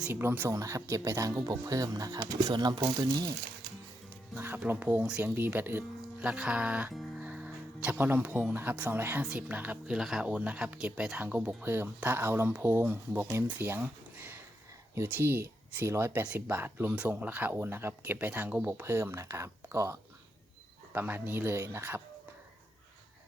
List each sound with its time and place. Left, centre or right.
0.1 s speech: right
0.5 s speech: right
4.4 s speech: right
6.2 s speech: centre
7.2 s music: centre
8.9 s speech: right
9.9 s speech: centre
11.6 s speech: right
13.6 s a sound: right
14.9 s speech: right
18.7 s speech: right
20.9 s speech: right